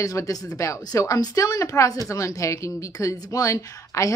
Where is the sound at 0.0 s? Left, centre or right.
Left.